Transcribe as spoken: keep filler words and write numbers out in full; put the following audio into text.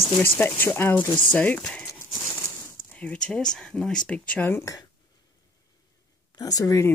The Respect Your Elders soap. Here it is, nice big chunk. That's a really